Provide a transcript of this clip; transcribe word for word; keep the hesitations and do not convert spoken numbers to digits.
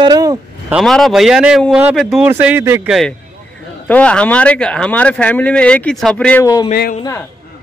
करूं, हमारा भैया ने वहाँ पे दूर से ही देख गए। तो हमारे हमारे फैमिली में एक ही छपरी है, वो मैं हूँ ना।